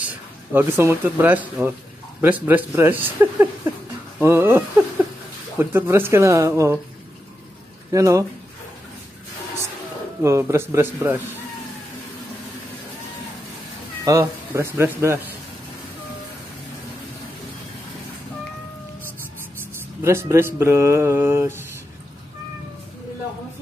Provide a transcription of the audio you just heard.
Oh, gusto mo mag-toothbrush? Oh, brush, brush, brush. Oo. Mag-toothbrush ka na. Oh. Yan oh. Oh, brush, brush, brush. Oh, brush, brush, brush. Brush, brush, brush.